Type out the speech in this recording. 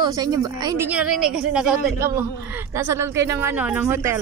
Sa inyo ba? Ay, hindi niyo narinig kasi nasa hotel ka mo. Nasa loob kayo ng ano, ng hotel.